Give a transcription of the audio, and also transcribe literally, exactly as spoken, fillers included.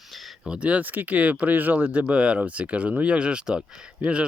От я скільки приїжджали ДБРовці, кажу, ну як же ж так? Він же.